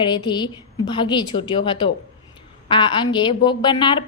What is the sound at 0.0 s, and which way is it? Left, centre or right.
A woman's voice, centre.